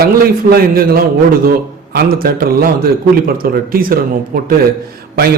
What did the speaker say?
தக் லைஃப்லாம் எங்கெங்கெல்லாம் ஓடுதோ அந்த தேட்டர்லாம் வந்து கூலி படத்தோட டீசரை நம்ம போட்டு பயங்கர.